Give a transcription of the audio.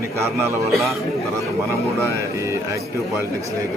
కారణాల వల్ల, తర్వాత మనం కూడా ఈ యాక్టివ్ పాలిటిక్స్ లేక.